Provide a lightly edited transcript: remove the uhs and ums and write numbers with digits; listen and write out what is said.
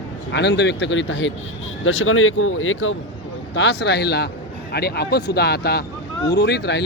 आनंद व्यक्त करीत आहेत. दर्शकांनो, एक एक तास राहिला आणि आपण सुद्धा आता उर्वरित राहिले.